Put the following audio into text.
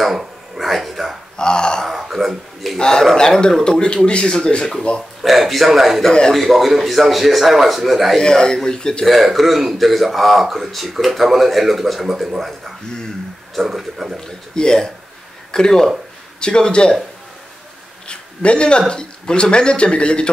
라인이다. 그런 얘기 하더라고요. 나름대로 또 우리 시설도 있을 거고. 네, 비상 라인이다. 예. 우리 거기는 비상시에 사용할 수 있는 라인이다. 예, 뭐 있겠죠. 예, 그런 저기서 아, 그렇지. 그렇다면은 엘러드가 잘못된 건 아니다. 저는 그렇게 판단을 했죠. 예. 그리고 지금 이제 몇 년간 벌써 몇 년째입니까? 여기.